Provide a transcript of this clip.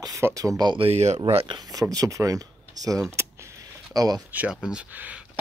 Forgot to unbolt the rack from the subframe. So, oh well, shit happens.